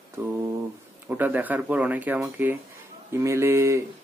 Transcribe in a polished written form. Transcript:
তো ওটা দেখার পর অনেকে আমাকে ইমেলে